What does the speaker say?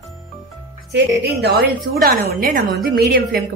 சேர்த்துட்டு இந்த ஆயில் சூடான உடனே நம்ம வந்து மீடியம் ஃப்ளேம்க்கு